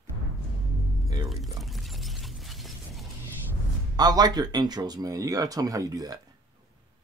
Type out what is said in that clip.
There we go. I like your intros, man. You got to tell me how you do that.